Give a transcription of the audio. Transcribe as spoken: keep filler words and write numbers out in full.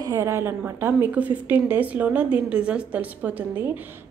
Hair oil అనమాట. మీకు fifteen డేస్లోన దీని రిజల్ట్స్ తెలిసిపోతుంది.